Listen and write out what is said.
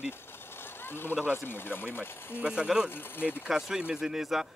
N'ubundi ahora azimugira muri make. Ugasanga rero ni education imeze neza.